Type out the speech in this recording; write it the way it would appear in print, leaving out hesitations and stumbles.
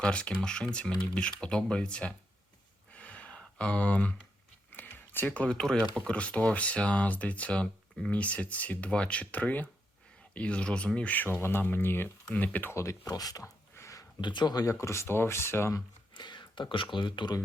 Друкарській машинці мені більш подобається. Цією клавіатурою я покористувався, здається, місяці 2 чи 3 і зрозумів, що вона мені не підходить просто. До цього я користувався також клавіатурою.